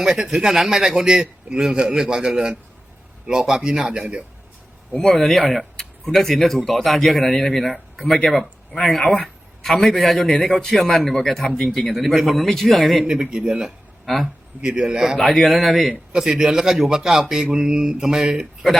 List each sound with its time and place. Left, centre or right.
0.0 s a man's voice: centre
4.9 s a man's voice: centre
13.3 s speech: centre
13.6 s a sound: centre
14.6 s a man's voice: centre
16.1 s a man's voice: centre